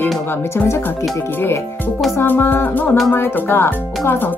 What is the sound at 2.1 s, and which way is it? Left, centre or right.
Speech, left.